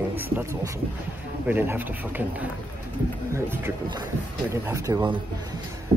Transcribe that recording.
So that's awesome. We didn't have to fucking... It's dripping. We didn't have to.